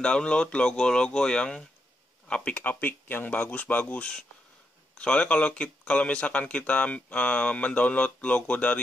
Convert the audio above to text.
Download logo-logo yang apik-apik, yang bagus-bagus. Soalnya kalau misalkan kita mendownload logo dari